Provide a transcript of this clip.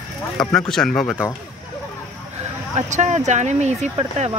अपना कुछ अनुभव बताओ। अच्छा है, जाने में इजी पड़ता है।